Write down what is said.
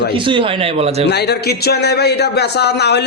ভাই। কিছুই হয় নাই বলা যায়। না, এটার কিচ্ছু হয় নাই ভাই, এটা বেচা না হলে।